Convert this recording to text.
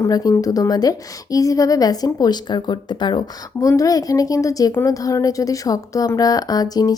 তোমরা কিন্তু তোমাদের ইজিভাবে বেসিন পরিষ্কার করতে পারো। বন্ধুরা, এখানে কিন্তু যে কোনো ধরনের যদি শক্ত আমরা জিনিস।